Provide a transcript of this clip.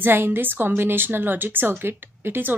Design this combinational logic circuit. It is.